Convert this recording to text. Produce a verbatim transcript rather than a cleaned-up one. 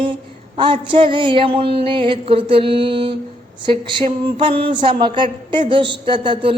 ఆశ్చర్యముల్ని కృతుల్ శిక్షింపన్ సమకట్టి దుష్టతతుల్.